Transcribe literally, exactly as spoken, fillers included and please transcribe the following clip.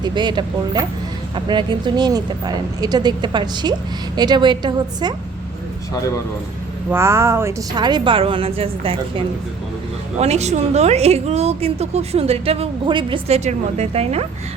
দিবে এটা পরলে, আপনারা কিন্তু নিয়ে নিতে পারেন। এটা দেখতে পাচ্ছি, এটা ওয়েটটা হচ্ছে সাড়ে বারো আনা। ওয়াও, এটা সাড়ে বারো আনা, জাস্ট দেখেন অনেক সুন্দর। এগুলো কিন্তু খুব সুন্দর। এটা ঘড়ি ব্রেসলেটের মধ্যে, তাই না?